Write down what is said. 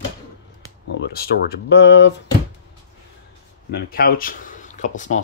A little bit of storage above. And then a couch, a couple small